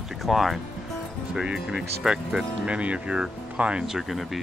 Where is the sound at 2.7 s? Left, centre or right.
Right.